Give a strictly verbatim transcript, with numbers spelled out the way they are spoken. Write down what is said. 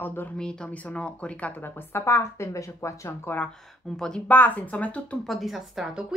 Ho dormito, mi sono coricata da questa parte, invece qua c'è ancora un po' di base, insomma è tutto un po' disastrato.